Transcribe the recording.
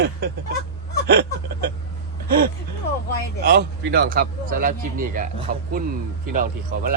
โอ้ยเดี๋ยว เอาพี่น้องครับสำหรับคลิปนี้ก็ขอบคุณพี่น้องที่เขามา